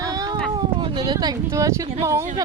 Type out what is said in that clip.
วเดี๋ยวจะแต่งตัวชุดม้งกัน